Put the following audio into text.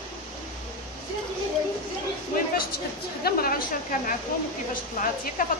المهم فاش تخدم راه غنشاركها معكم وكيفاش طلعت. ياك.